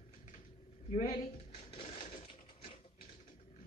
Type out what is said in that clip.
You ready?